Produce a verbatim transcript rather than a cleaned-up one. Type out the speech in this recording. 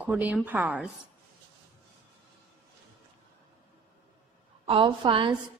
Cooling parts. All fans